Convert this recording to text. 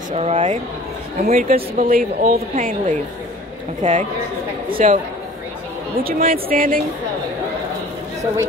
All right? And we're going to believe all the pain leave. Okay? So, would you mind standing? So we